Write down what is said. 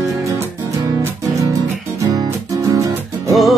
ओ।